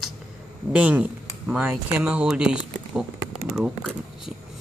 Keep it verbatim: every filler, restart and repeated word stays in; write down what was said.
Dang it, my camera holder is broken. See.